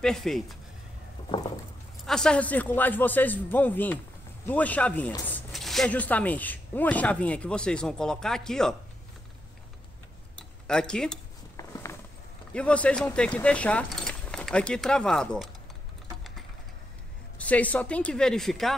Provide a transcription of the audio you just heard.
Perfeito. A serra circular de vocês vão vir duas chavinhas, que é justamente uma chavinha que vocês vão colocar aqui, ó. Aqui. E vocês vão ter que deixar aqui travado, ó. Vocês só tem que verificar.